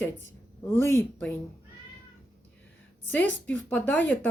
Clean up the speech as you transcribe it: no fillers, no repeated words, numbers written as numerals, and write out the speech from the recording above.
Липень. Це співпадає.